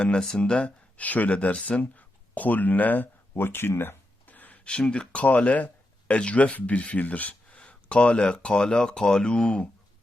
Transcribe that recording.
Müennesinde şöyle dersin. Kulne ve kinne. Şimdi kale ecvef bir fiildir. Kale, kala, kalu.